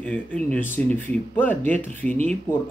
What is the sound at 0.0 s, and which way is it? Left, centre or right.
Speech, centre.